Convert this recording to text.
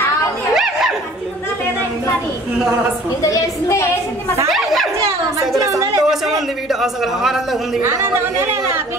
సకల సంతోషం ఉంది వీడ, సకల ఆనందం ఉంది వీడ.